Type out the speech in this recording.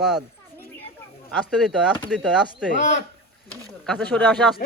বাদ। আস্তে দিতে হয়, আস্তে দিতে হয়, আস্তে কাছে সরে আসে, আস্তে।